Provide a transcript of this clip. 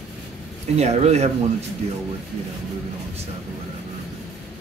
And yeah, I really haven't wanted to deal with, you know, moving on stuff or whatever.